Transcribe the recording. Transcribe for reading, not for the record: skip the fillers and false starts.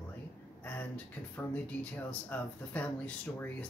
And confirm the details of the family stories.